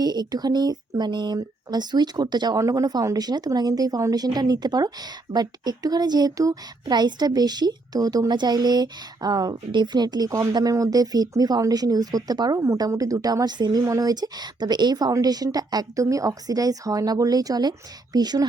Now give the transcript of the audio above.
একটুখানি মানে সুইচ করতে চাও অন্য কোনো ফাউন্ডেশনে, তোমরা কিন্তু এই ফাউন্ডেশনটা নিতে পারো। বাট একটুখানি যেহেতু প্রাইসটা বেশি, তো তোমরা চাইলে ডেফিনেটলি কম দামের মধ্যে Fit Me foundation use করতে পারো। মোটামুটি দুটো আমার সেমই মনে হয়েছে, তবে এই ফাউন্ডেশনটা একদমই অক্সিডাইজ হয় না বললেই চলে, ভীষণ।